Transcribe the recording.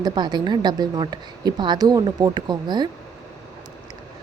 பார்த்திங்கன்னா double not. இப்போ அதுவும் ஒன்று போட்டுக்கோங்க.